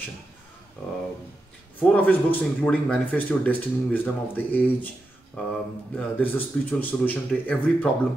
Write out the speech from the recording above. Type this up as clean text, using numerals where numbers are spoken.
Four of his books, including Manifest Your Destiny, Wisdom of the Age, There is a Spiritual Solution to Every Problem.